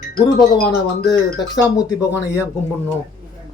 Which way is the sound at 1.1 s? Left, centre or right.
Centre.